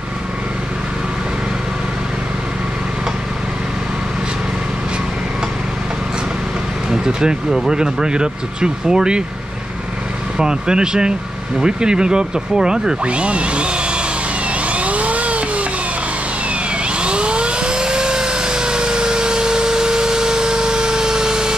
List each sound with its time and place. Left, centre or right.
6.9 s vehicle: centre
7.7 s speech: centre
10.3 s speech: centre
13.0 s a sound: right
14.5 s vehicle: right
16.8 s a sound: right